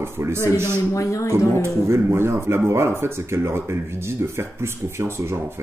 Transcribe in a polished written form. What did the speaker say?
Il faut laisser le dans les moyens. Comment trouver le moyen. La morale, en fait, c'est qu'elle lui dit de faire plus confiance aux gens, en fait.